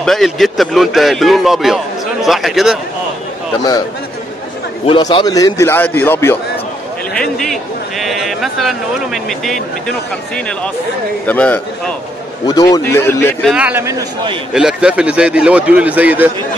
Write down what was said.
باقي الجته بلون تاني، باللون الأبيض. صح كده؟ تمام. والأسعار الهندي العادي الأبيض؟ الهندي مثلا نقوله من 200 250 القص. تمام. ودول بيبقى أعلى منه شوية. الاكتاف اللي زي دي، اللي هو الديول اللي زي ده.